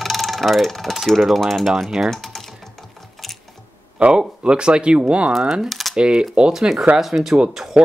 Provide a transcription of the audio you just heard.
All right, let's see what it'll land on here. Oh, looks like you won a Ultimate Craftsman Tool torque.